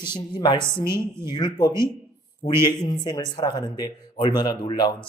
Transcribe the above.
주신 이 말씀이, 이 율법이 우리의 인생을 살아가는데 얼마나 놀라운